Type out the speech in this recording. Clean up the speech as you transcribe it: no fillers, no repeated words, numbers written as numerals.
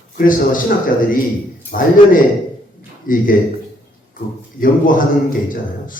그래서 신학자들이 말년에 이게 연구하는 게 있잖아요.